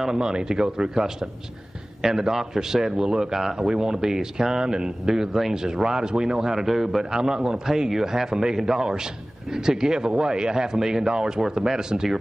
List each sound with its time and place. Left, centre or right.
0.0 s speech: centre